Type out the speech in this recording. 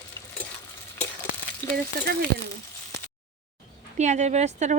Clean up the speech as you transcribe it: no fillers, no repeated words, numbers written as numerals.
বেরেস্তাটা ভেজে নেব। পেঁয়াজের বেরেস্তাটা।